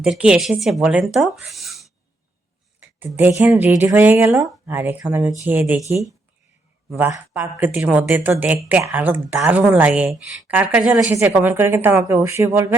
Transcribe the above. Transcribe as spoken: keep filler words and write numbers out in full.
কি এসেছে বলেন তো? তো দেখেন রেডি হয়ে গেল। আর এখন আমি খেয়ে দেখি। বাহ, প্রাকৃতির মধ্যে তো দেখতে আরো দারুণ লাগে। কার কার জল এসেছে কমেন্ট করে কিন্তু আমাকে অবশ্যই বলবেন।